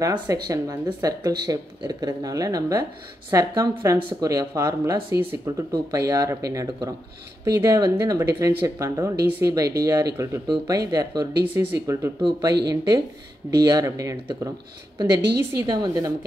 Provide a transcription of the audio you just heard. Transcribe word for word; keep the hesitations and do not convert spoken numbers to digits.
Cross section வந்து circle shape இருக்கிறதுனால நம்ம சர்க்கம்ஃபரன்ஸுக்குரிய formula C equal to two pi r அப்படின்னு எடுக்கிறோம். இப்போ இதை வந்து நம்ம டிஃப்ரென்ஷியேட் பண்ணுறோம். D C by dr equal to two pi, therefore D C is equal to two pi into dr அப்படின்னு எடுத்துக்கிறோம். இப்போ இந்த டிசி தான் வந்து நமக்கு.